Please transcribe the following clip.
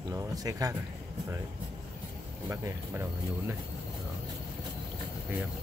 Nó sẽ khác rồi. Đấy. Các bác nghe, bắt đầu nó nhún này. Đó. Thấy không?